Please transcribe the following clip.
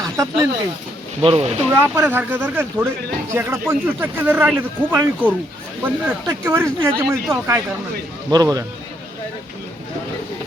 हातात नाही ना काही. बरोबर आहे. तर व्यापाऱ्यासारखं जर का थोडे शेकडा 25% जर राहिले तर खूप आम्ही करू, पण टक्केवारीच नाही याच्यामध्ये, तो काय करणार? बरोबर आहे.